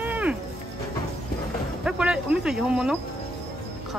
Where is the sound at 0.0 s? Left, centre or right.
Centre.